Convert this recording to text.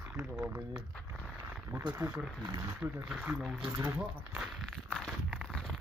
Скинула мені вот таку картину. Ну, сьогодні картина вже друга.